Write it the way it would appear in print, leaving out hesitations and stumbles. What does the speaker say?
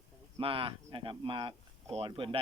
มานะครับ มาขอเพิ่นได้